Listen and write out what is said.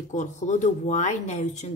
Qorxuludur. Why? Nə üçün?